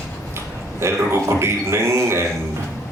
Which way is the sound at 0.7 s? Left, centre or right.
Right.